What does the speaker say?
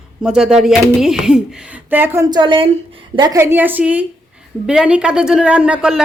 মজাদার ইয়াম্মি। তো এখন চলেন দেখাই নিয়ে আসি বিরিয়ানি কাদের জন্য রান্না করলাম।